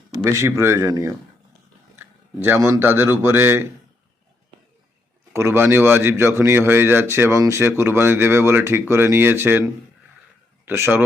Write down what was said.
বেশি প্রয়োজনীয়। যেমন তাদের উপরে কুরবানি ওয়াজিব যখনই হয়ে যাচ্ছে এবং সে কুরবানি দেবে বলে ঠিক করে নিয়েছেন, তো।